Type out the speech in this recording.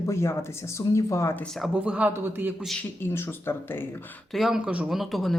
Боятися, сумніватися або вигадувати якусь ще іншу стратегію, то я вам кажу, воно того не